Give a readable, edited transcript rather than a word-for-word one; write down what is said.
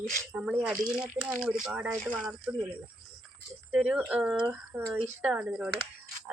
നമ്മൾ ഈ അടീനിയത്തിനെ അങ്ങ് ഒരുപാടായിട്ട് വളർത്തുന്നില്ലല്ലോ, ജസ്റ്റ് ഒരു ഇഷ്ടമാണ് ഇതിനോട്.